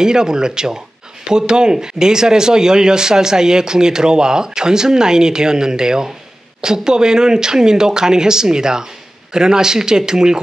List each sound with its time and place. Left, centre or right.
0.0 s speech: centre